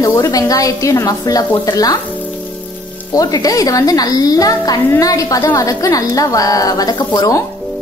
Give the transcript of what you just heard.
இந்த ஒரு வெங்காயத்தையும் நம்ம ஃபுல்லா போட்டுடலாம். போட்டுட்டு இதை வந்து நல்லா கண்ணாடி பதம் வதக்கு நல்லா வதக்க போறோம்.